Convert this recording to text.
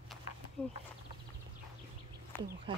ดูค่ะ